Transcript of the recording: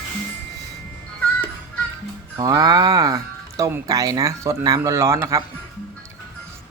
อ๋อ ต้มไก่นะ ซดน้ำร้อนๆนะครับ